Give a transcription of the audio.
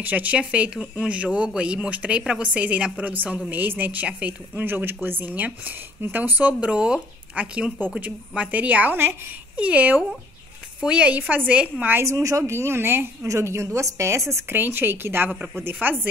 Já tinha feito um jogo aí, mostrei pra vocês aí na produção do mês, né? Tinha feito um jogo de cozinha. Então, sobrou aqui um pouco de material, né? E eu fui aí fazer mais um joguinho, né? Um joguinho duas peças, crente aí que dava pra poder fazer.